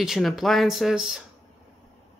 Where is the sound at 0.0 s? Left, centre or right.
Centre.